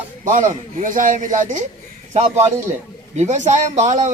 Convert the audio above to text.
வாழணும். விவசாயம் இல்லாட்டி சாப்பாடு இல்லை. விவசாயம் வாழ.